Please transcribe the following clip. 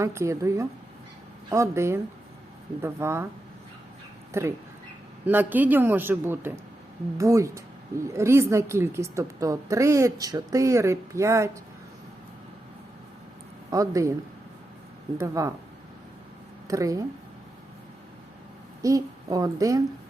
Накидую 1, 2, 3. Накидів може бути різна кількість, тобто 3, 4, 5, 1, 2, 3 і 1.